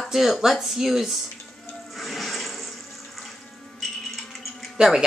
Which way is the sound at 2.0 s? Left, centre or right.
Centre.